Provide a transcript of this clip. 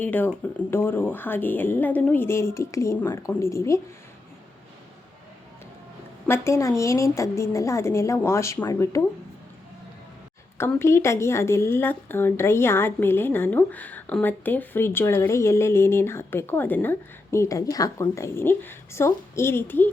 Door ಹಾಗೆ ಎಲ್ಲದನ್ನು ಇದೇ ರೀತಿ ಕ್ಲೀನ್ ಮಾಡ್ಕೊಂಡಿದ್ದೀವಿ. ಮತ್ತು ನಾನು ಏನೇನು ತೆಗ್ದಿದ್ನಲ್ಲ ಅದನ್ನೆಲ್ಲ ವಾಶ್ ಮಾಡಿಬಿಟ್ಟು ಕಂಪ್ಲೀಟಾಗಿ ಅದೆಲ್ಲ ಡ್ರೈ ಆದಮೇಲೆ ನಾನು ಮತ್ತೆ ಫ್ರಿಜ್ ಒಳಗಡೆ ಎಲ್ಲೆಲ್ಲಿ ಏನೇನು ಹಾಕಬೇಕೋ ಅದನ್ನು ನೀಟಾಗಿ ಹಾಕ್ಕೊತಾ ಇದ್ದೀನಿ. ಸೊ ಈ ರೀತಿ.